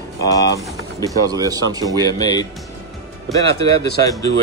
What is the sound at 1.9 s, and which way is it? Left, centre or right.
Speech, centre.